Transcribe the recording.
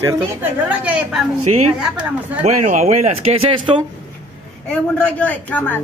¿Cierto? Bonito, yo lo llevé para mí, ¿Sí? Allá para la Monserrat. Bueno, abuelas, ¿qué es esto? Es un rollo de cama.